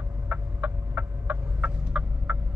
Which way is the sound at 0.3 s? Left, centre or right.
Right.